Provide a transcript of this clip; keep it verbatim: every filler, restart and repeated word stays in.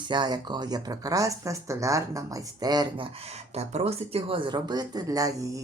Якого є прекрасна столярна майстерня, та просить його зробити для її.